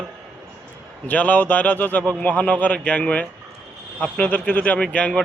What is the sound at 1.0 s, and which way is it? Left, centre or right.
A man's voice, centre.